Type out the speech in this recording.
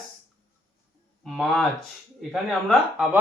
মাছ। এখানে আমরা আবার।